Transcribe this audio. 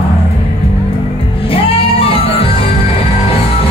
Yeah!